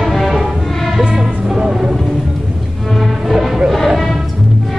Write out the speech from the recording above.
This sounds familiar, but really bad.